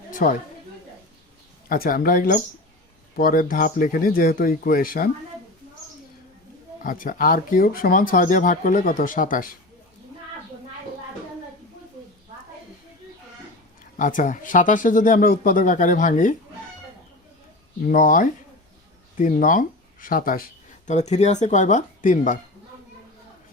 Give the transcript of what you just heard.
6। আচ্ছা, আমরা এগুলো পরের ধাপ লিখে নিই, যেহেতু ইকুয়েশন। আচ্ছা, আর কিউব সমান 6 দিয়ে ভাগ করলে কত? 27। আচ্ছা, 27-এ যদি আমরা উৎপাদক আকারে ভাঙি, 9 3 9 27, তাহলে 3 আছে কয়বার? তিনবার।